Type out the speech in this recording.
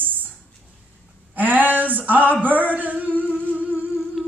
As our burden.